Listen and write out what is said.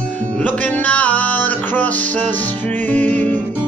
Looking out across the street.